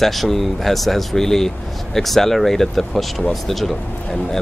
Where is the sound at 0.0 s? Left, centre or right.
Centre.